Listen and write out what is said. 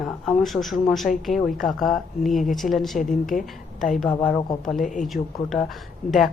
আমার শ্বশুরমশাইকে ওই কাকা নিয়ে গেছিলেন সেদিনকে, তাই বাবারও কপালে এই যজ্ঞটা।